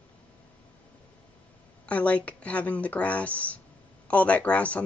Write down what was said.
I like having the grass, all that grass on